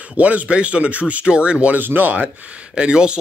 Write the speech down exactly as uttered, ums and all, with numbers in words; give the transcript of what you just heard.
One is based on a true story and one is not. And you also